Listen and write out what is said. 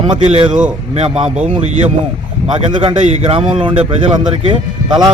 సమ్మతి లేదు, మేము మా భూములు ఇయ్యము. మాకెందుకంటే ఈ గ్రామంలో ఉండే ప్రజలందరికీ తలా